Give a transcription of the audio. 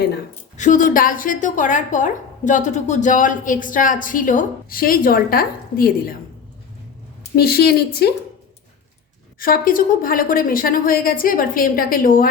না। শুধু ডাল সেদ্ধ করার পর যতটুকু জল এক্সট্রা ছিল সেই জলটা দিয়ে দিলাম। মিশিয়ে নিচ্ছি। সব কিছু খুব ভালো করে মেশানো হয়ে গেছে। এবার ফ্লেমটাকে লো।